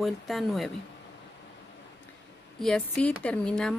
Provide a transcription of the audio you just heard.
Vuelta 9. Y así terminamos.